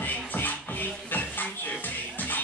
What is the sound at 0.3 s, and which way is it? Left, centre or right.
Music, left.